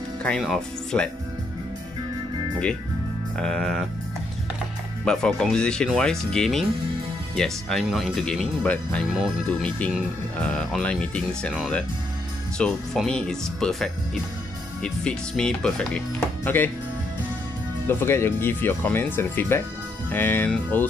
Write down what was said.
Kind of flat. Okay, but for conversation wise, gaming, yes, I'm not into gaming, but I'm more into meeting, online meetings and all that. So for me, it's perfect. It fits me perfectly. Okay, don't forget to give your comments and feedback, and also.